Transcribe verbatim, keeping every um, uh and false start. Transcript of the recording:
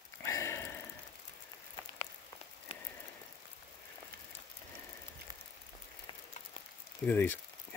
Look at these.